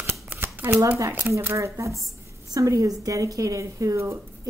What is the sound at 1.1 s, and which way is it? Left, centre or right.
A woman's voice, right.